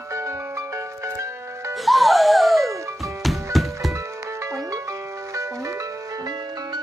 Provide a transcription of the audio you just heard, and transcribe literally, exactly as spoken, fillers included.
Boing, boing, boing.